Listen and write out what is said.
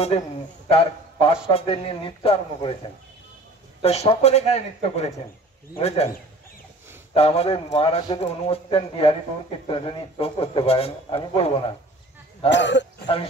তার পার্শ্বদের নিয়ে নৃত্য আরম্ভ করেছেন। তো সকলে এখানে নৃত্য করেছেন, বুঝেছেন? তা আমাদের মহারাজ যদি অনুমতি দেন বিহারী প্রভুর কীর্তন নৃত্যও করতে পারেন, আমি বলবো না। হ্যাঁ, আমি।